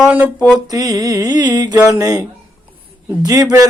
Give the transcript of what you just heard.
পতি জ্ঞানে জীবের।